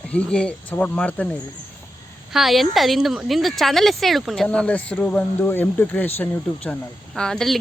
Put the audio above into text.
ಹೀಗೆ ಸಪೋರ್ಟ್ ಮಾಡ್ತಾನೆ ಇರಿ. ಹಾಂ, ಎಂತ ನಿಂದು ಚಾನಲ್ ಹೆಸರು ಹೇಳು ಪುಣ್ಯ. ಚಾನಲ್ ಹೆಸರು ಬಂದು M2 creation YouTube channel. ಅದರಲ್ಲಿ.